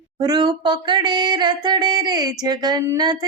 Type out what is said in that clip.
રૂપકડે રથડે રે જગન્નાથ.